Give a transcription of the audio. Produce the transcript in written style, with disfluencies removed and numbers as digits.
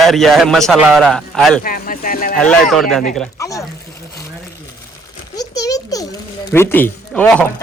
યાર, મસાલા વાળા હાલ. મસાલા. હાલ તોડ દે દીકરા. વીતી, ઓહો.